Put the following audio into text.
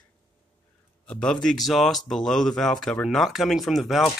Above the exhaust, below the valve cover, not coming from the valve